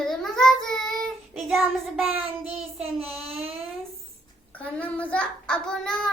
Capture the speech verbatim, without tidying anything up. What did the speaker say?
Hazır. Videomuzu beğendiyseniz kanalımıza abone.